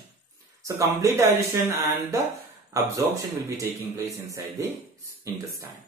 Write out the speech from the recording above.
So complete digestion and the absorption will be taking place inside the intestine.